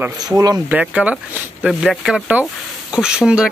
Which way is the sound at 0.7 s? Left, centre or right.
Centre.